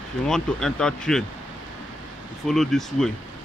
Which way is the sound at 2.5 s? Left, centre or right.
Centre.